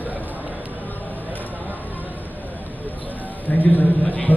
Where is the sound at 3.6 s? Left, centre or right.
Left.